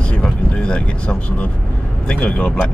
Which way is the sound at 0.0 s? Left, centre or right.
Centre.